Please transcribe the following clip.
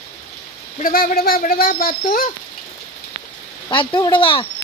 ഇവിടെ വാ, ഇവിടെ വാ, ഇവിടെ വാ. പത്തു, പത്തു, ഇവിടെ വാ.